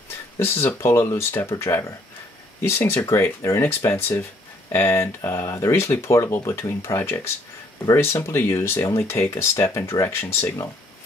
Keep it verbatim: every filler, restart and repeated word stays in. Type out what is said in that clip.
This is a Pololu stepper driver. These things are great. They're inexpensive and uh, they're easily portable between projects. They're very simple to use. They only take a step and direction signal.